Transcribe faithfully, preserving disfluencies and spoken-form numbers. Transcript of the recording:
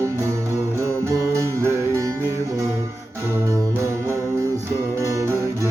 Aman aman leylim aman aman sarı.